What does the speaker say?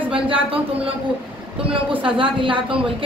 बन जाता हूँ, तुम लोगों को सजा दिलाता हूँ बोल के।